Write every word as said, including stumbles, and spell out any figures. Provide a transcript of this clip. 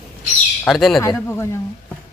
அடுத்து என்னது? அடுப்பு கொஞ்சம்.